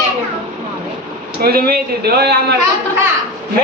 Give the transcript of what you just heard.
ওই যে মেয়ে দিদি, ওই আমার। খা।